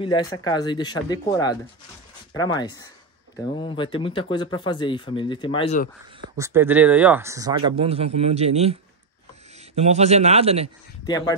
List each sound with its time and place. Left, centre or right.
0.0 s speech: centre
6.3 s speech: centre
9.8 s a man's voice: centre
11.1 s speech: centre